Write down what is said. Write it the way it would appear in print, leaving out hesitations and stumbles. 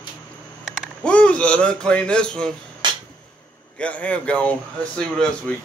Woo, so I done cleaned this one. Got him gone. Let's see what else we